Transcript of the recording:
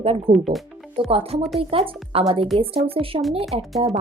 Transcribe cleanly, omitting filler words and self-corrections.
এবার ঘুরবো। তো কথা মতোই কাজ, আমাদের গেস্ট হাউসের সামনে একটা।